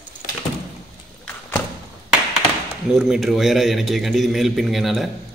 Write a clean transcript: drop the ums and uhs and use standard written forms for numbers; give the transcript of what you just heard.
100 metre ஒயரை இணைக்கக்காண்டி இது மேல் பின்கனால.